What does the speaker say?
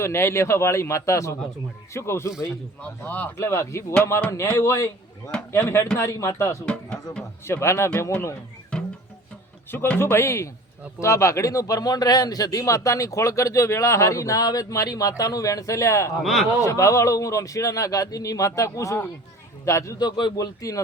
ન્યાય લેવા વાળી માતા છું. શું કહું છું ભાઈ? એટલે વાઘજી બુવા મારો ન્યાય હોય એમ હેડનારી માતા છું. સભાના મેમોનો શું કહું છું ભાઈ? તો આ બાગડીનું પરમોણ રહે ને સધી માતાની ખોળ કરજો. વેળા હારી ના આવે તો મારી માતાનું વેણસલ્યા. સભાવાળો હું રોમશીડાના ગાદીની માતા કું છું. જાજુ તો કોઈ બોલતી નથી.